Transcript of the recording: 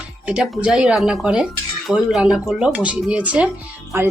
এটা পূজাই রান্না করে, ওই রান্না করলো, বসিয়ে দিয়েছে। আর।